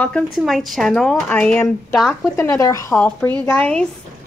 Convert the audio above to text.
Welcome to my channel. I am back with another haul for you guys.